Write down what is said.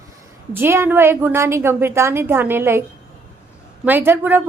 જે અન્વયે ગુનાની ગંભીરતાને ધ્યાને લઈ મહિધરપુરા.